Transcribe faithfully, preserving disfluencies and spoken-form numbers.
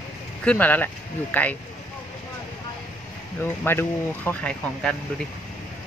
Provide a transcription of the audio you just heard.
ขึ้นมาแล้วแหละ อยู่ไกล ดูมาดูเขาขายของกันดูดิ